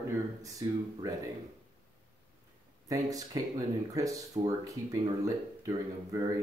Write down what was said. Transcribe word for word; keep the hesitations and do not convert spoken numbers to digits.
Partner Sue Redding. Thanks, Caitlin and Chris, for keeping her lit during a very